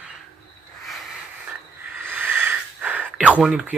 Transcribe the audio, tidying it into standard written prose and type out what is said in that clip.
إخواني.